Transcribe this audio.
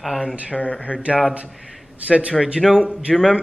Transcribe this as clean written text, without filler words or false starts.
And her dad said to her, do you